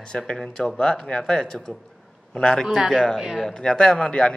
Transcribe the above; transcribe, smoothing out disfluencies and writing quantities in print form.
Saya pengen coba, ternyata ya cukup menarik juga. Iya. Ternyata emang di